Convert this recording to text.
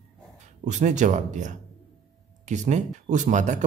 उसने जवाब दिया। किसने? उस मादा।